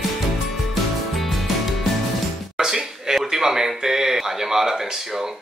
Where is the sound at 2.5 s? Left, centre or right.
Centre.